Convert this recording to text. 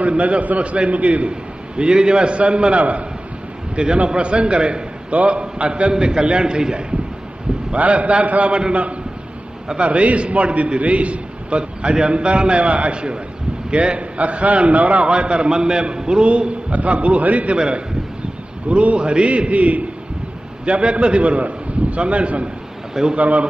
નજર સમક્ષ લઈને મૂકી દીધું. વીજળી જેવા સન બનાવવા કે જેનો પ્રસંગ કરે તો અત્યંત કલ્યાણ થઈ જાય. વારસદાર થવા માટેનો અત્યારે રઈસ મોડ દીધી, રઈસ. તો આજે અંતરના એવા આશીર્વાદ કે અખંડ નવરા હોય ત્યારે મનને ગુરુ અથવા ગુરુ હરિથી ભરી રાખે. ગુરુ હરિથી જપ એક નથી ભરવા, સ્વામિનારાયણ સ્વામિનારાયણ. તો એવું કરવાનું.